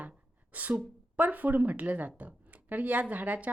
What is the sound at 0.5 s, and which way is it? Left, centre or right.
Speech, right.